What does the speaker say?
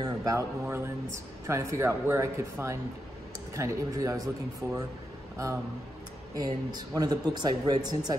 About New Orleans, trying to figure out where I could find the kind of imagery I was looking for. And one of the books I read since I